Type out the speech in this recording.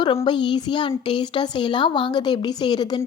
ரொம்ப ஈஸியாக அண்ட் டேஸ்ட்டாக செய்யலாம். வாங்க இதை எப்படி செய்கிறதுன்னு.